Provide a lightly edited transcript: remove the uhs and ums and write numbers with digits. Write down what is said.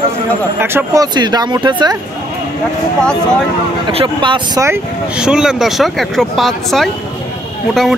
125 দাম উঠেছে 105-6। শুনলেন দর্শক, 105-6 মোটামুটি।